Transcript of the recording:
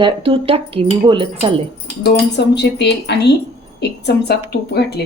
तू टाक की, मी बोलत चालले. 2 चमचे तेल आणि 1 चमचा तूप घातले.